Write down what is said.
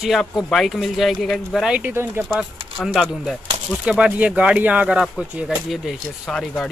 चाहिए आपको बाइक मिल जाएगी गाइस, वैरायटी तो इनके पास अंधाधुंध है। उसके बाद ये गाड़ियाँ अगर आपको चाहिए गाइस, ये देखिए सारी गाड़ी।